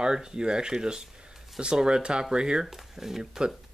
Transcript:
You actually just, this little red top right here, and you put